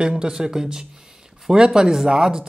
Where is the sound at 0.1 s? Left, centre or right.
Right.